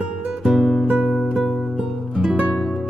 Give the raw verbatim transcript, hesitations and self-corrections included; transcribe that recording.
(no speech)